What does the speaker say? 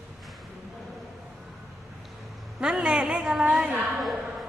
นั่นแหละเลขอะไร